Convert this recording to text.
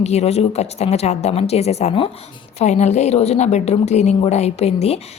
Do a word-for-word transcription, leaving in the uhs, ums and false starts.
ఈరోజు ఖచ్చితంగా చేద్దామని చేసేసాను. ఫైనల్గా ఈరోజు నా బెడ్రూమ్ క్లీనింగ్ కూడా అయిపోయింది.